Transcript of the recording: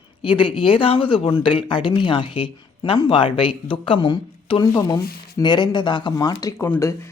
இதில் ஏதாவது ஒன்றில் அடிமையாகி நம் வாழ்வை துக்கமும் துன்பமும் நிறைந்ததாக மாற்றிக்கொண்டு.